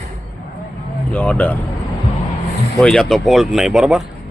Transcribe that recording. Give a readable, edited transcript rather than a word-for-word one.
જો ઓર્ડર, કોઈ જાતનો ફોલ્ટ નહીં, બરોબર.